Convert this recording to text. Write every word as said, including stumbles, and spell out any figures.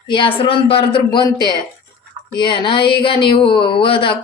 ಹೆಸ್ರೊಂದು ಬರೆದ್ರು ಬಂತೆ. ಏನ ಈಗ ನೀವು ಓದಕ್ಕೆ.